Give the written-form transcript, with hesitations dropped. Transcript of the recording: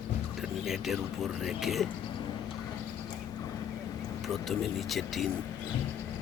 নেটের উপর রেখে প্রথমে নিচে টিন।